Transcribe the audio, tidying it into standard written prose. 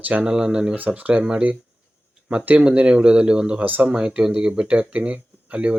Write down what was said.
ಚಾನಲನ್ನು ನೀವು ಸಬ್ಸ್ಕ್ರೈಬ್ ಮಾಡಿ. ಮತ್ತೆ ಮುಂದಿನ ವಿಡಿಯೋದಲ್ಲಿ ಒಂದು ಹೊಸ ಮಾಹಿತಿಯೊಂದಿಗೆ ಭೇಟಿ ಆಗ್ತೀನಿ. ಅಲ್ಲಿ.